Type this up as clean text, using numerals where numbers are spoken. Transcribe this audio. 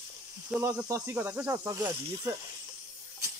这那个扎西瓜，那个啥扎个第一次。